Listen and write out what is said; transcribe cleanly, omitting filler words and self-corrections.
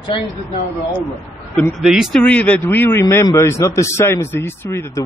Changed it now, the old one. The history that we remember is not the same as the history that the